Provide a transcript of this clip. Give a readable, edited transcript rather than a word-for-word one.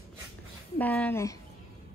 3 này.